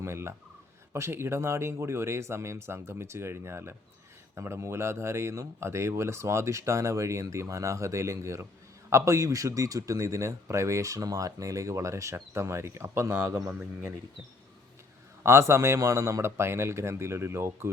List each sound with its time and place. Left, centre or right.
0.0 s speech: right
15.2 s speech: right